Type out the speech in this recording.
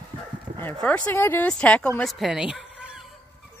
And first thing I do is tackle Miss Penny.